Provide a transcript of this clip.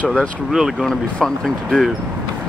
So that's really going to be a fun thing to do.